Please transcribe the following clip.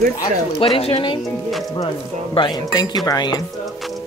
What is your name? Brian. Brian. Thank you, Brian.